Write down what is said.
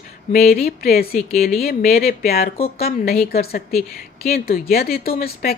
मेरी प्रेयसी के लिए मेरे प्यार को कम नहीं कर सकती, किंतु यदि तुम।